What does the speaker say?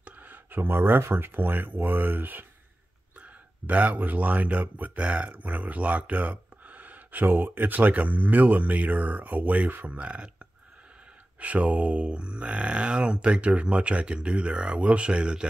So my reference point was that was lined up with that when it was locked up. So it's like a millimeter away from that. So I don't think there's much I can do there. I will say that.